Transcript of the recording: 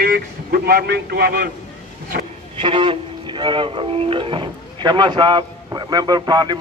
Good morning to our Shri Sharma Sahab, Member of Parliament.